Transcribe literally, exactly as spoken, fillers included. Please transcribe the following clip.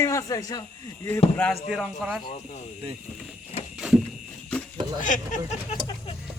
আছে এইসব ইয়ে ব্রাশ দিয়ে রং করার।